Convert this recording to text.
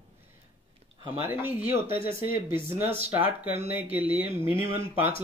हमारे में ये होता है, जैसे बिजनेस स्टार्ट करने के लिए मिनिमम 5